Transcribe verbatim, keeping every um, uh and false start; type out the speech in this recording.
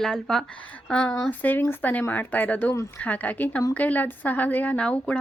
ಅಲ್ವಾ? ಸೇವಿಂಗ್ಸ್ ತಾನೇ ಮಾಡ್ತಾ ಇರೋದು. ಹಾಗಾಗಿ ನಮ್ಮ ಕೈಲಾದ ಸಹಾಯ ನಾವು ಕೂಡ.